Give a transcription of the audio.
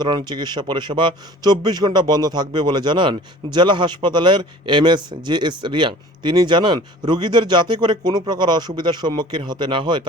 চিকিৎসা পরিষেবা 24 ঘন্টা বন্ধ থাকবে বলে জানান জেলা হাসপাতালের MS JS Reang. তিনি জানান, রোগীদের যাতে করে কোনো প্রকার অসুবিধার সম্মুখীন হতে না হয়।